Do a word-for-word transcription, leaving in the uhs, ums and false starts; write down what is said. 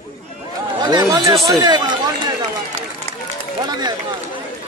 গোল Joseph.